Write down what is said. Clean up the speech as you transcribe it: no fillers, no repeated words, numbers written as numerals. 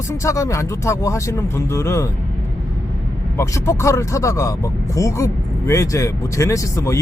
승차감이 안 좋다고 하시는 분들은 막 슈퍼카를 타다가 막 고급 외제, 뭐 제네시스 뭐.